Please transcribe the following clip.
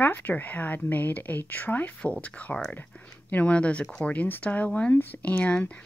Crafter had made a trifold card, you know, one of those accordion style ones, and